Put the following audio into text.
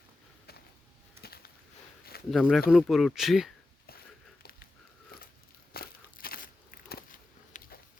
যে আমরা এখন উপরে উঠছি।